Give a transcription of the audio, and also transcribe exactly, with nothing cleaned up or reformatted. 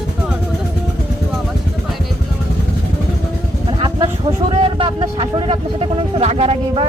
হওয়ার কথা ছিল, কিন্তু আমার সাথে পাই নাই বলে আমার মানে আপনার শ্বশুরের বা আপনার শাশুড়ির আপনার সাথে কোনো কিছু রাগারাগি বা?